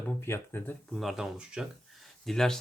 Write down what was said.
Fiyatı nedir? Bunlardan oluşacak. Dilerseniz.